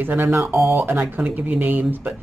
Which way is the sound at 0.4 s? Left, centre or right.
Right.